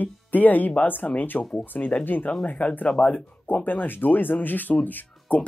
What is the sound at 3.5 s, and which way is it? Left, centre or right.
Speech, left.